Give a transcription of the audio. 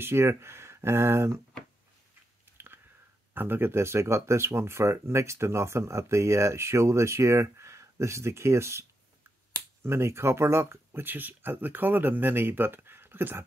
Year. And look at this, I got this one for next to nothing at the show this year. This is the Case Mini Copperlock, which is, they call it a mini, but look at that.